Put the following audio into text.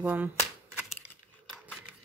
Вам.